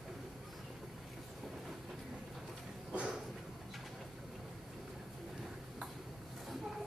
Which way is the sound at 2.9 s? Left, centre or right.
Right.